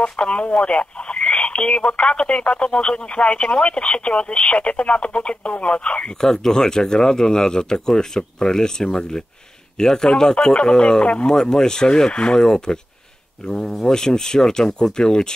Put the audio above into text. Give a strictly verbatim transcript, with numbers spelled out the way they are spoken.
Просто море. И вот как это и потом уже, не знаю, зимой это все дело защищать, это надо будет думать. Ну, как думать, ограду надо такую, чтобы пролезть не могли. Я когда, ну, вот э, мой, мой совет, мой опыт, в восемьдесят четвёртом купил.